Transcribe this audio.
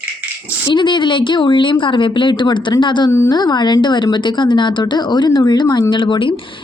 ഇനി ഇതിലേക്ക് ഉള്ളിയും കറിവേപ്പിലയും ഇട്ട് കൊടുത്തിട്ടുണ്ട്. അതൊന്ന് വഴണ്ട് വരുമ്പോഴത്തേക്കും അതിനകത്തോട്ട് ഒരു നുള്ളു മഞ്ഞൾ പൊടിയും.